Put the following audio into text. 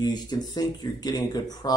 You can think you're getting a good product.